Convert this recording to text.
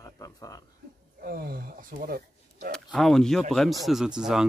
Beim Fahren. Achso, warte. Ah, und hier bremst du sozusagen.